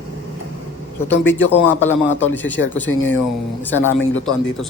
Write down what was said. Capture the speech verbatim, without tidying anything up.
So itong video ko nga pala mga tol, isi-share ko sa inyo yung isa naming lutuan dito.